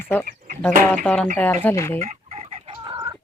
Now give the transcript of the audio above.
असं ढगाळ वातावरण तयार झालेलं आहे.